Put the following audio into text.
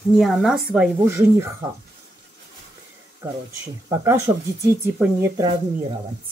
Ни она своего жениха. Короче, пока чтоб детей типа не травмировать.